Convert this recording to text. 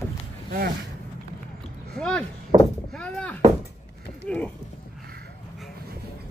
Come on. Canada.